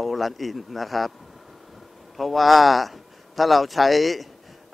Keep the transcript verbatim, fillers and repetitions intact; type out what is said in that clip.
Run-in นะครับ เพราะว่าถ้าเราใช้